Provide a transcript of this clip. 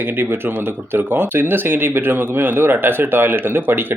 Secondary bedroom வந்து கொடுத்துருக்கோம். So இந்த செகண்டரி பெட்ரூமுக்குமே வந்து ஒரு அட்டாச்சு டாய்லெட் வந்து படிக்கட்டு.